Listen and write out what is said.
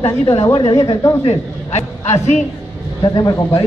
Tanguito de la Guardia Vieja entonces. Así, ya tenemos el compadrito.